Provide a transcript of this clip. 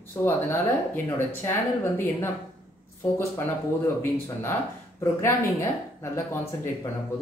So அதனால் என்னோட channel வந்து என்ன ஃபோக்கஸ் பண்ண போகுது அப்படின்னு சொன்னால் ப்ரோக்ராமிங்கை நல்லா கான்சென்ட்ரேட் பண்ண போகுது.